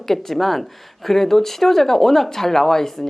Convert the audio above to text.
겠지만 그래도 치료제가 워낙 잘 나와 있으니까.